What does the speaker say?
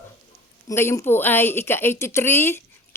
Ngayon po ay ika-83.